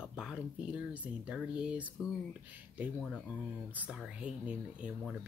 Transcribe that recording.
Bottom feeders and dirty ass food, they want to start hating and want to be.